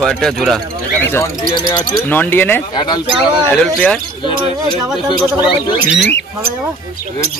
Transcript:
6,000 টাকা জোড়া। আচ্ছা। নন ডিএনএ আছে। Non DNA. Adult pair. Adult pair. Red.